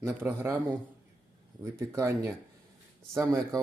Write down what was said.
На програму випікання, саме яка.